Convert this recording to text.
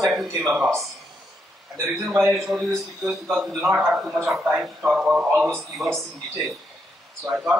That you came across. And the reason why I showed you this video is because we do not have too much of time to talk about all those keywords in detail. So I thought